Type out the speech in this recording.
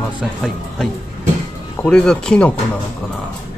ません。はいはい。これがキノコなのかな。